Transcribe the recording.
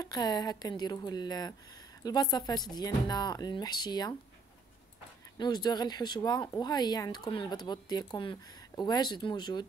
هكا نديروه الوصفات ديالنا المحشيه، نوجدوا غير الحشوه وها هي عندكم البطبوط ديالكم واجد موجود.